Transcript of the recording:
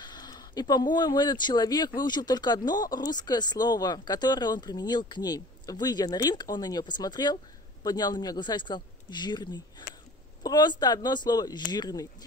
И, по-моему, этот человек выучил только одно русское слово, которое он применил к ней. Выйдя на ринг, он на нее посмотрел, поднял на нее глаза и сказал: «Жирный». Просто одно слово «жирный».